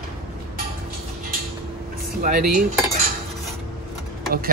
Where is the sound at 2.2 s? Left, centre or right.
Right.